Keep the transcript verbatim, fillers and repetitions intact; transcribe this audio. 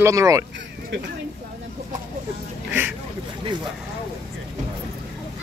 On the right.